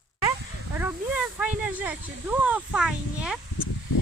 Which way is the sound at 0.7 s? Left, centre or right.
Centre.